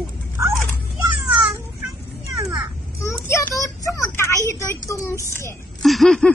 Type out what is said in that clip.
哦，这样啊，你看这样啊，怎么掉到这么大一堆东西？